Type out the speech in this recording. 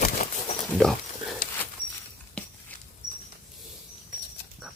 ดอก